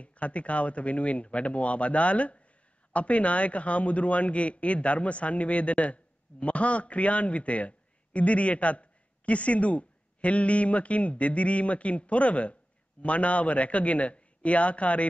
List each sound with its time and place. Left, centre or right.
0.0 s a man's voice: left